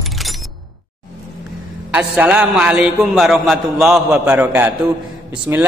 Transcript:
Assalamualaikum warahmatullahi wabarakatuh.